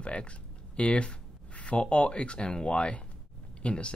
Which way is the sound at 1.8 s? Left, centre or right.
Left.